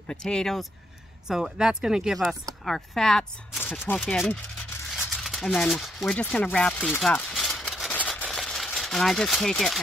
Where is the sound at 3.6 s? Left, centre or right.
Left.